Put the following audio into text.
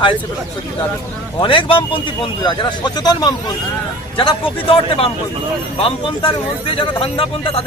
ISF কাজ করতে হবে। অনেক বামপন্থী বন্ধুরা, যারা সচেতন বামপন্থী, যারা প্রকৃত অর্থে বামপন্থী, বামপন্থার মধ্যে যারা ধান্দাপন্থা, তাদের।